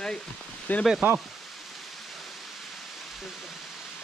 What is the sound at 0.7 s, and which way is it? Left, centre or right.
Speech, left.